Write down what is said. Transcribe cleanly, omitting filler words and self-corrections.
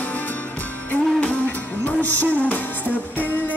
And my emotional stability.